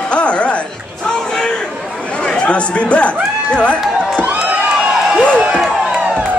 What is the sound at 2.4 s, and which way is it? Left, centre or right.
Speech, left.